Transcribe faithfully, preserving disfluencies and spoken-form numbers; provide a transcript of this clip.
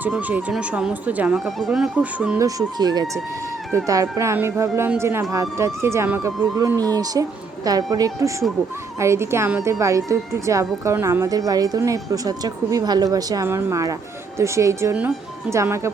সেই জন্য সমস্ত জামা কাপড়গুলো না খুব সুন্দর শুকিয়ে গেছে। তো তারপরে আমি ভাবলাম যে না, ভাত টাত খেয়ে জামা কাপড়গুলো নিয়ে এসে তারপরে একটু শুবো। আর এদিকে আমাদের বাড়িতেও একটু যাবো, কারণ আমাদের বাড়িতেও না এই প্রসাদটা খুবই ভালোবাসে আমার মারা। তো সেই জন্য জামা কাপড়।